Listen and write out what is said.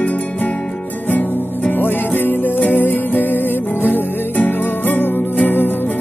Haydi Leylim Leylanım.